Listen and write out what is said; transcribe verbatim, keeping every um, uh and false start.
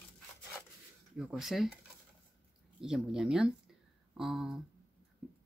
요것을 이게 뭐냐면 어.